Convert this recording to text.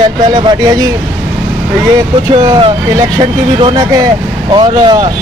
पहले भाटिया जी, ये कुछ इलेक्शन की भी रौनक है और।